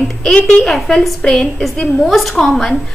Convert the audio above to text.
ATFL sprain is the most common.